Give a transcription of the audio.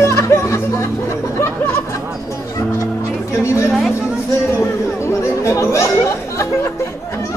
Porque mi verso sincero, aunque les parezca cruel.